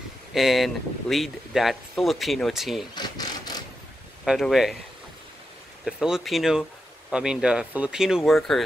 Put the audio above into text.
and lead that Filipino team. By the way, the Filipino workers.